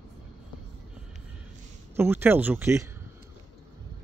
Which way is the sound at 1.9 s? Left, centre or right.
Centre.